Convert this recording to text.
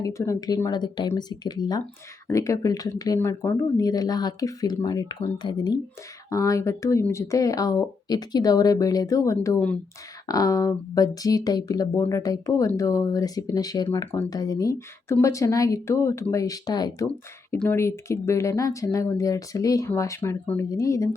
ಆಗಿತ್ತು, ನಂಗೆ ಕ್ಲೀನ್ ಮಾಡೋದಕ್ಕೆ ಟೈಮೇ ಸಿಕ್ಕಿರಲಿಲ್ಲ. ಅದಕ್ಕೆ ಫಿಲ್ಟ್ರನ್ನ ಕ್ಲೀನ್ ಮಾಡಿಕೊಂಡು ನೀರೆಲ್ಲ ಹಾಕಿ ಫಿಲ್ ಮಾಡಿ ಇಟ್ಕೊತಾ ಇದ್ದೀನಿ. ಇವತ್ತು ನಿಮ್ಮ ಜೊತೆ ಇದ್ಕಿದ ಅವರೆ ಬೇಳೆದು ಒಂದು ಬಜ್ಜಿ ಟೈಪ್ ಇಲ್ಲ ಬೋಂಡ ಟೈಪು ಒಂದು ರೆಸಿಪಿನ ಶೇರ್ ಮಾಡ್ಕೊತಾ ಇದ್ದೀನಿ. ತುಂಬ ಚೆನ್ನಾಗಿತ್ತು, ತುಂಬ ಇಷ್ಟ ಆಯಿತು. ಇದು ನೋಡಿ, ಇದ್ಕಿದ ಬೇಳೆನ ಚೆನ್ನಾಗಿ ಒಂದೆರಡು ಸಲ ವಾಶ್ ಮಾಡ್ಕೊಂಡಿದ್ದೀನಿ. ಇದನ್ನು.